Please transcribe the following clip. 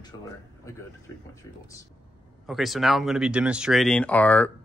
Controller a good 3.3 volts. Okay, so now I'm going to be demonstrating our